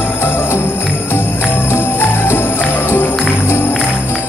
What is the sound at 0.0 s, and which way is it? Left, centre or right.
Jingle bell, left.